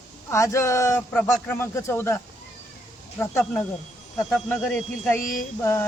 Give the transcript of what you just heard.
आज प्रभाग क्रमांक 14 प्रतापनगर येथील काही